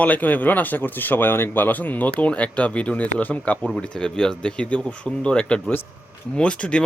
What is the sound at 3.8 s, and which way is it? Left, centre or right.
Speech, centre.